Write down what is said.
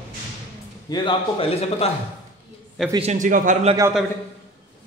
ये तो आपको पहले से पता है। एफिशिएंसी का फार्मूला क्या होता है बेटे?